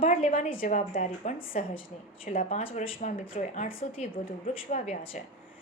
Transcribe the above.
સંભાળ લેવાની જવાબદારી પણ સહજની. છેલ્લા 5 વર્ષમાં મિત્રોએ 800થી વધુ વૃક્ષ વાવ્યા છે.